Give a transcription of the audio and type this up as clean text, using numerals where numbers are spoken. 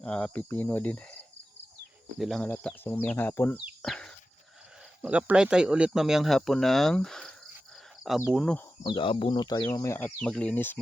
Pipino din. Hindi lang halata. So mamayang hapon, mag-apply tayo ulit mamayang hapon ng abono. Mag-aabono tayo mamaya at maglinis.